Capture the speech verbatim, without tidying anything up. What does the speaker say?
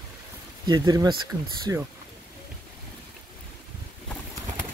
Yedirme sıkıntısı yok.